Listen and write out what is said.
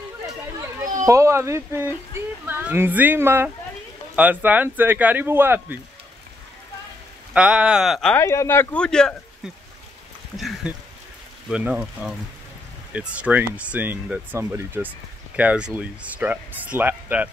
Poa vipi? Mzima. Asante, karibu wapi? Ah, aya nakuja. But no, it's strange seeing that somebody just casually slapped that.